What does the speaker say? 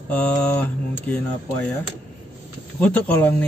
Mungkin apa ya? Aku tuh kalau.